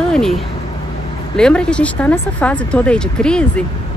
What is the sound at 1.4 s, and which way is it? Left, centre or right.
Speech, centre.